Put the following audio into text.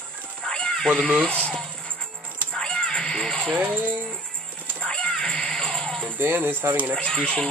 For the moves. Okay. And Dan is having an execution.